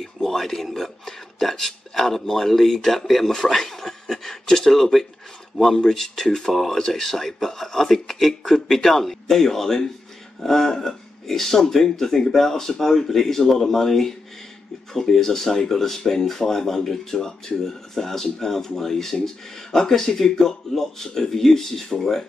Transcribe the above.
Wide in, but that's out of my league, that bit, I'm afraid. Just a little bit one bridge too far, as they say, but I think it could be done. There you are then. It's something to think about, I suppose, but it is a lot of money. You've probably, as I say, got to spend 500 to up to £1,000 for one of these things. I guess if you've got lots of uses for it,